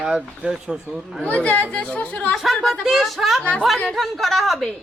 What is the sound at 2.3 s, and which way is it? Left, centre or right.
A man's voice, centre.